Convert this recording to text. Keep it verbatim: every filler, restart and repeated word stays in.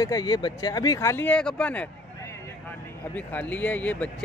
का ये बच्चा है, अभी खाली है या गब्बन है? अभी खाली है ये बच्चे।